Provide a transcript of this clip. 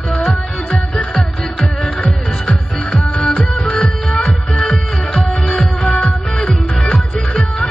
तो आई जग तज के इश्क सिखा। जब यार करे परवाह मेरी, मुझे क्या।